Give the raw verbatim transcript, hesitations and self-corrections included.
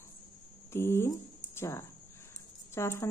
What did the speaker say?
तीन चार, चार।